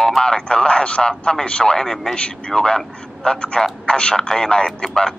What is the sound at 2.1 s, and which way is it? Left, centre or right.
Speech, left.